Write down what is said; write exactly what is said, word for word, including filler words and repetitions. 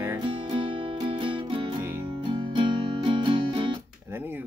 G. And then you